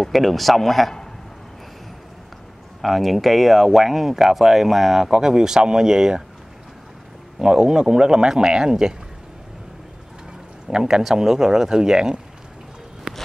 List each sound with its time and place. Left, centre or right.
0.0 s speech: centre
2.8 s speech: centre
5.1 s speech: right
7.3 s speech: right
10.7 s speech: right
13.1 s a sound: right